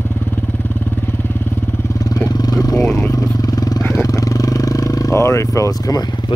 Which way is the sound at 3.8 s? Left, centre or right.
Left.